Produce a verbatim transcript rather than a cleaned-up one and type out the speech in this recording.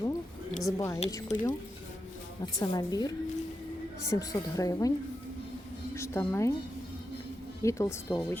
З баєчкою. А це набір сімсот гривень, штани і толстовочка.